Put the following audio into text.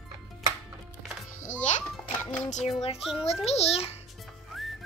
Yep, that means you're working with me.